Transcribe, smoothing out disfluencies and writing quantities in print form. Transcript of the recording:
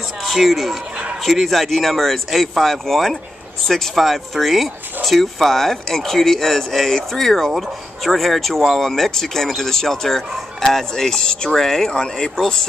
Cutie. Cutie's ID number is A5165325, and Cutie is a 3-year-old short-haired Chihuahua mix who came into the shelter as a stray on April